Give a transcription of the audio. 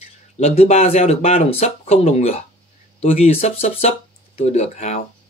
Lần thứ ba gieo được 3 đồng sấp, không đồng ngửa. Tôi ghi sấp sấp sấp, tôi được hào.